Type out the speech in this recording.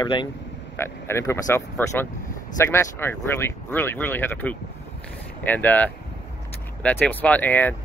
Everything. I didn't poop myself, first one. Second match, I really, really, really had to poop. And that table spot, and